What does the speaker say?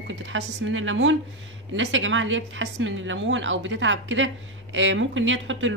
ممكن تتحسس من الليمون. الناس يا جماعة اللي هي بتتحسس من الليمون أو بتتعب كده، ممكن ان هي تحط.